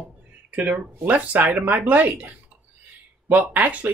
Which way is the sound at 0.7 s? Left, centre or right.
Right.